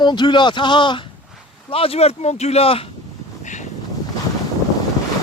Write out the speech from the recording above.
Montuyla Taha. Lacivert montuyla.